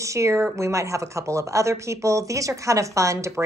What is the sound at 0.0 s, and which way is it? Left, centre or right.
Speech, right.